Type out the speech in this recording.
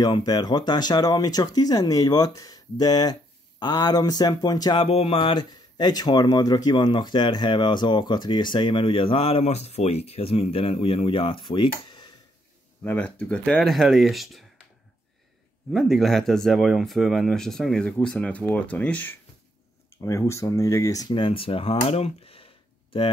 Hatására, ami csak 14 watt, de áram szempontjából már egyharmadra ki vannak terhelve az alkatrészei, mert ugye az áram az folyik, ez mindenen ugyanúgy átfolyik. Levettük a terhelést. Meddig lehet ezzel vajon fölvenni? Most ezt megnézzük 25 volton is, ami 24,93.